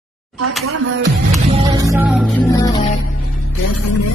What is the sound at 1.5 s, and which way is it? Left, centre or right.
Music, centre.